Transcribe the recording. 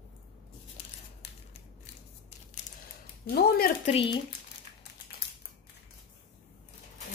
Номер 3.